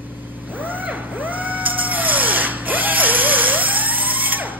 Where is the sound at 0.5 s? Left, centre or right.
Right.